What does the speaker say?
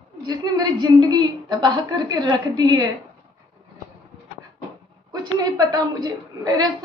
जिसने मेरी ज़िंदगी तबाह करके रख दी है। कुछ नहीं पता मुझे, मेरे।